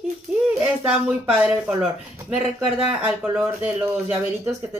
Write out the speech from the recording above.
Está muy padre el color. Me recuerda al color de los llaveritos que tenemos.